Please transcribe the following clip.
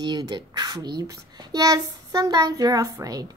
You the creeps. Yes, sometimes you're afraid.